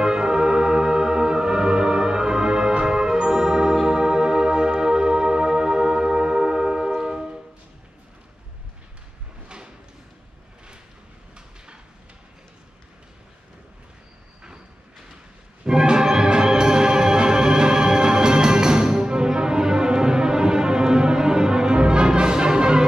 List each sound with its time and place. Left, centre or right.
0.0 s music: centre
11.3 s a sound: right
15.6 s music: centre